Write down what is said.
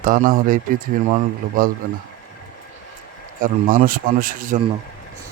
তা না হলে এই পৃথিবীর মানুষগুলো বাঁচবে না। কারণ মানুষ মানুষের জন্য।